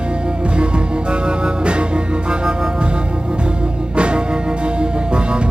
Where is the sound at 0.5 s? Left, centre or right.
Right.